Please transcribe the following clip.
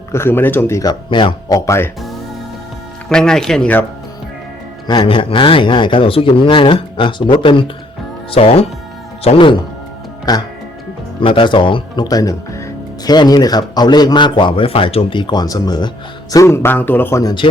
ก็คือไม่ได้โจมตีกับแมวออกไป ง่ายๆแค่นี้ครับ ง่ายไหมฮะง่ายง่ายการต่อสู้เกมนี้ง่ายนะอ่ะสมมติเป็น 2 2 1อ่ะ มาตาย2นกตาย1แค่นี้เลยครับ เอาเลขมากกว่าไว้ฝ่ายโจมตีก่อนเสมอ ซึ่งบางตัวละครอย่างเช่น